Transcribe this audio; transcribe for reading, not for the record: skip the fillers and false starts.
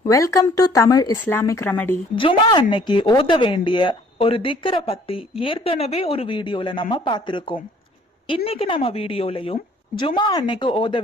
Welcome to Tamil Islamic Remedy. Juma அன்னைக்கு ஓத வேண்டிய ஒரு திக்கரை பத்தி ஏற்கனவே ஒரு வீடியோல நம்ம பார்த்திருக்கோம். இன்னைக்கு நம்ம வீடியோலையும் ஜுமா அன்னைக்கு ஓத